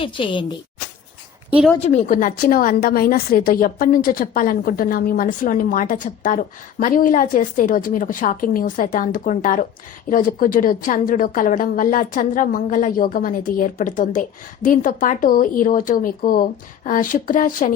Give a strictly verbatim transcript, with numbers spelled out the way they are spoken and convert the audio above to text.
చేయండి. ఈరోజు మీకు నచ్చిన అందమైన స్త్రీతో ఎప్పటి నుంచో చెప్పాలనుకుంటున్నా మీ మనసులోని మాట చెప్తారు. మరియు ఇలా చేస్తే ఈరోజు మీరు ఒక షాకింగ్ న్యూస్ అయితే అందుకుంటారు. ఈరోజు కుజుడు చంద్రుడు కలవడం వల్ల చంద్ర మంగళ యోగం అనేది ఏర్పడుతుంది. దీంతో పాటు ఈరోజు మీకు శుక్ర శని.